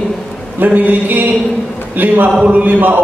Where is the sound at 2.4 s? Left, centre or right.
Right.